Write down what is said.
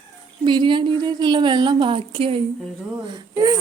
ബിരിയാണിയിലേക്കുള്ള വെള്ളം ബാക്കിയായി. എടോ.